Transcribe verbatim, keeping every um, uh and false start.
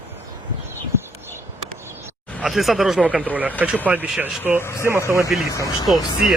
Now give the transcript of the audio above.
От лица дорожного контроля хочу пообещать, что всем автомобилистам, что все.